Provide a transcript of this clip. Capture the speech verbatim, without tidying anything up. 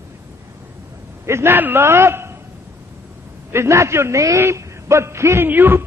It's not love. It's not your name. But can you